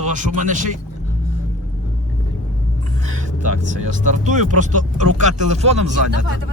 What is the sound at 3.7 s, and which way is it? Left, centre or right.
Speech, right.